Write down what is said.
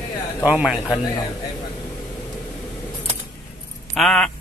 Có màn hình rồi.